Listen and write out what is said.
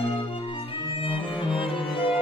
(no speech)